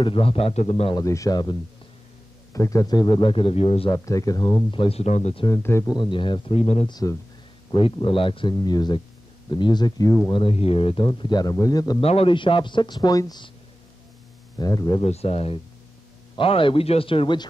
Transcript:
To drop out to the Melody Shop and pick that favorite record of yours up, take it home, place it on the turntable, and you have 3 minutes of great relaxing music. The music you want to hear. Don't forget them, will you? The Melody Shop, 6 points at Riverside. All right, we just heard Which